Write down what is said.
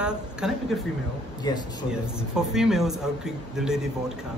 Can I pick a female? Yes, sure. Yes. For females, I would pick the Lady Vodka.